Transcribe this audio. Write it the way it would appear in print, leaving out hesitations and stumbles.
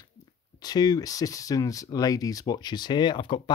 Two Citizens ladies watches here. I've got